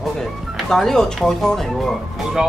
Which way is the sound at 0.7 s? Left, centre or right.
Centre.